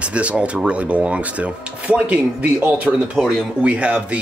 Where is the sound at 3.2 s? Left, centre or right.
Centre.